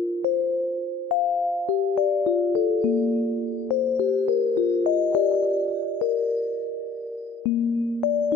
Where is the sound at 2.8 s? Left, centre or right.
Right.